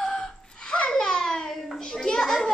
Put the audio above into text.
Hello. You're.